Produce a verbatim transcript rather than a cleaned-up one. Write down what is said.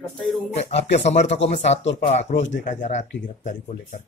करता ही रहूंगा। आपके समर्थकों में साफ तौर पर आक्रोश देखा जा रहा है आपकी गिरफ्तारी को लेकर।